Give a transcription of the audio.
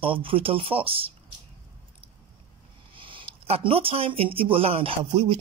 Of brutal force. At no time in Igboland have we